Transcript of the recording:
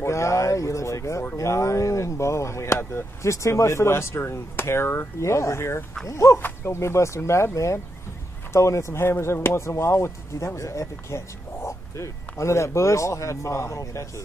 Guy, Guide, with Lake Fork Guy, and we had the just too much for the Midwestern Terror over here. Yeah. Woo! Old Midwestern Madman throwing in some hammers every once in a while. Dude, that was an epic catch. Dude, under that bush. We all had phenomenal catches.